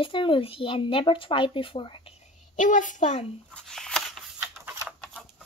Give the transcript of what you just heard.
Mr. Noisy had never tried before. It was fun.